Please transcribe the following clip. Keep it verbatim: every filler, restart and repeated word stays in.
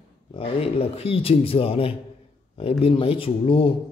Đấy là khi chỉnh sửa này. Đấy, bên máy chủ lô.